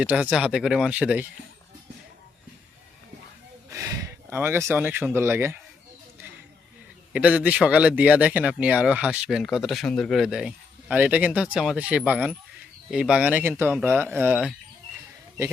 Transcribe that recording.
যেটা হচ্ছে হাতে করে মানুষে দেয়। আমার কাছে অনেক সুন্দর লাগে। এটা যদি সকালে দিয়া দেখেন আপনি আরও হাসবেন কতটা সুন্দর করে দেয়। আর এটা কিন্তু হচ্ছে আমাদের সেই বাগান। এই বাগানে কিন্তু আমরা।